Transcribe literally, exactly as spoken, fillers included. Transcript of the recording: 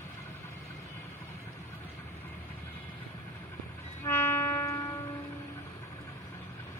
(no speech)